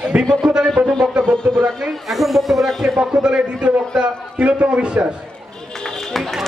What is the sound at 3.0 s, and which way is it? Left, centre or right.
A man's voice, right.